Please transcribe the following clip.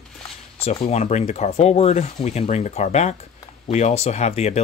So if we want to bring the car forward, we can bring the car back. We also have the ability